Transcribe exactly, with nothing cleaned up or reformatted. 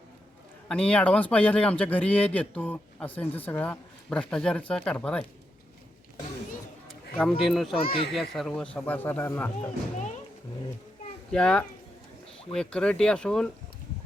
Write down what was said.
आणि ॲडव्हान्स पाहिजे असले की आमच्या घरी ये देतो, असं यांचं सगळा भ्रष्टाचाराचा कारभार आहे. कामधेनू संस्थेच्या सर्व सभासदांना त्या सेक्रेटरी असून.